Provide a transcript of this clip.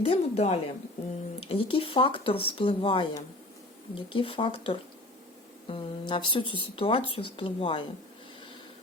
Йдемо далі. Який фактор впливає? Який фактор на всю цю ситуацію впливає?